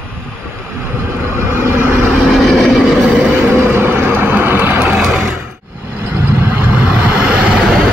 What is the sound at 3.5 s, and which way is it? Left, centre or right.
Vehicle, right.